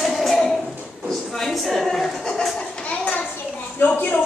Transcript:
She's like, sit up here. I want to sit back. No, get over.